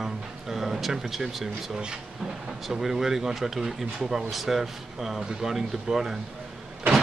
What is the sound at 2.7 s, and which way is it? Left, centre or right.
Speech, centre.